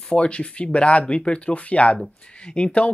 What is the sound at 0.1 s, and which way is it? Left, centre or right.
Speech, left.